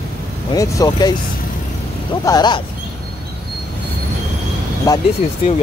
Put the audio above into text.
We need to showcase. Look at that. But this is still.